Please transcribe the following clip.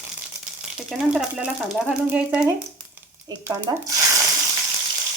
त्याच्यानंतर आपल्याला कांदा घालून घ्यायचा आहे, एक कांदा.